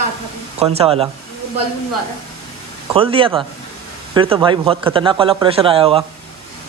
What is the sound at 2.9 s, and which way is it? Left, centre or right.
A man's voice, centre.